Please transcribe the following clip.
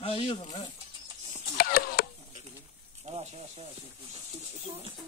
Ha, iyi o zaman. He. Yavaş yavaş yavaş.